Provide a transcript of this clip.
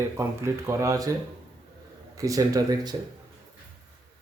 Complete করা আছে। কিচেনটা দেখছেন।